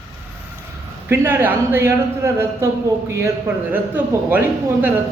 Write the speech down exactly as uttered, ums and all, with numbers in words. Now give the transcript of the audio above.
பின்னாடி அந்த இடத்துல இரத்தப்போக்கு ஏற்படுது. இரத்தப்போக்கு வலிப்பு வந்தால் ரத்த.